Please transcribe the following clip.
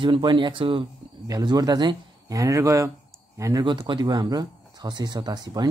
7 point एक्सको value जोड्दा चाहिँ यहाँनिर गयो, यहाँनिरको त कति भयो हाम्रो 687।